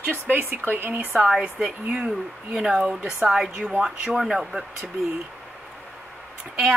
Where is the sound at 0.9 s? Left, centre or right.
Right.